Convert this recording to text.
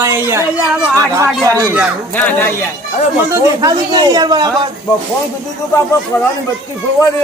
યાર, આ તો 8 વાગ્યા. ના ના યાર. અરે મને તો દેખાતું જ નહીં યાર બરાબર. બફોન કીધું તું કે આપણે ખોરાની બત્તી ફોડવાની.